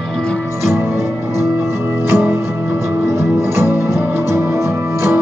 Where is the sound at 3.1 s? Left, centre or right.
Right.